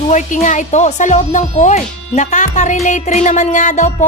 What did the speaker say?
Working nga ito sa loob ng court. Nakaka-relate rin naman nga daw po.